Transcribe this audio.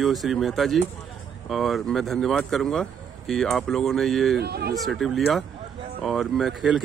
श्री मेहता जी, और मैं धन्यवाद करूंगा कि आप लोगों ने ये इनिशिएटिव लिया और मैं खेल।